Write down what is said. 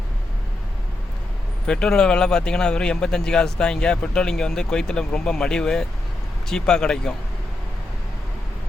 பெட்ரோலோட விலை பார்த்தீங்கன்னா வெறும் 85 காசு தான் இங்கே. பெட்ரோல் இங்கே வந்து குவைத்தில் ரொம்ப மலிவு, சீப்பாக கிடைக்கும்.